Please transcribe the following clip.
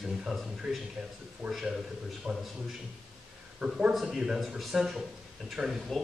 In concentration camps that foreshadowed Hitler's final solution. Reports of the events were central in turning global